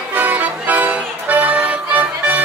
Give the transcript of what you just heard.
(no speech)